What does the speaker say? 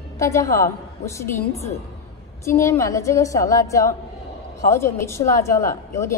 大家好，我是林子，今天买了这个小辣椒，好久没吃辣椒了，有点。